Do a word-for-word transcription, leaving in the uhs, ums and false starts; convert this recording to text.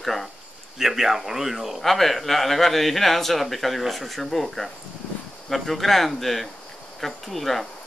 Li abbiamo, noi no. Vabbè, la, la Guardia di Finanza l'ha beccati con il sorcio in bocca. La più grande cattura.